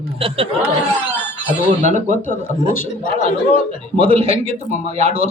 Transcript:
ಅದು ನನಗ್ ಗೊತ್ತದ ಅನುಭವ. ಬಹಳ ಅನುಭವ. ಮೊದಲು ಹೆಂಗಿತ್ತು ಮಮ್ಮ, 2 ವರ್ಷ.